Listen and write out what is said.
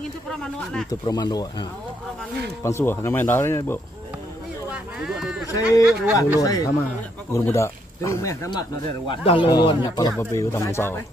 Itu permanduk. Ha. Pansuh nama dah ni, Bu. Lulun sama. Guru muda. Dah lulun. Nya pala babi udah mansau.